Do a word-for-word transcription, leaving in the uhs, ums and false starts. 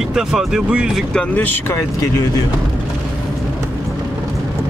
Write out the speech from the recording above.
İlk defa diyor bu yüzükten diyor şikayet geliyor diyor.